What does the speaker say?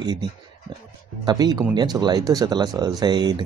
ini. Tapi kemudian setelah itu, setelah selesai.